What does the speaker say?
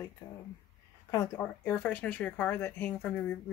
Kind of like the air fresheners for your car that hang from your